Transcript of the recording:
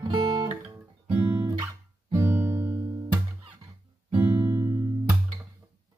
(no speech)